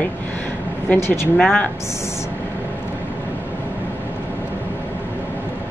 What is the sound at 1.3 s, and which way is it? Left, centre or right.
Speech, centre.